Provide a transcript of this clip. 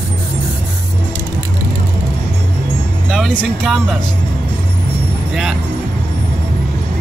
That one is in canvas. Yeah.